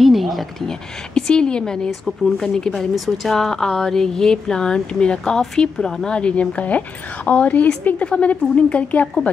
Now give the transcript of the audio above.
नहीं लग रही हैं, इसीलिए मैंने इसको प्रून करने के बारे में सोचा। और ये प्लांट मेरा काफ़ी पुराना एडेनियम का है और इस पर एक दफ़ा मैंने प्रूनिंग करके आपको